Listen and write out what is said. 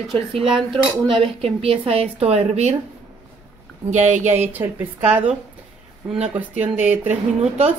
Echo el cilantro. Una vez que empieza esto a hervir, ya ella echa el pescado. Una cuestión de 3 minutos.